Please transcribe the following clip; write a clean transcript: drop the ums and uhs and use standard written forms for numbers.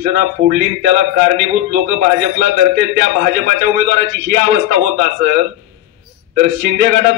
शिवसेना फोडली, त्याला कारणीभूत लोक भाजपला धरते, त्या भाजपाच्या उमेदवाराची ही अवस्था होत असेल तर शिंदे गटात.